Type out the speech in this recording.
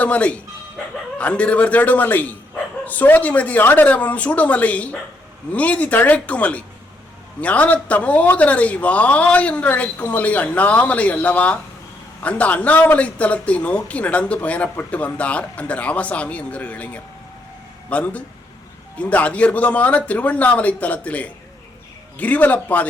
மலை, அன்றிருவர் தேடுமலை, சோதிமதி ஆடரவம் சுடுமலை, நீதி தழைக்குமலை, ஞான தபோதனரை வா என்றழைக்கும் மலை அண்ணாமலை அல்லவா? அந்த அண்ணாமலை தலத்தை நோக்கி நடந்து பயணப்பட்டு வந்தார் அந்த ராமசாமி என்கிற இளைஞர். வந்து இந்த அதிஅற்புதமான திருவண்ணாமலை தலத்திலே கிரிவலப்பாதை.